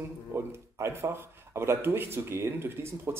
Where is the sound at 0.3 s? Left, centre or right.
Right.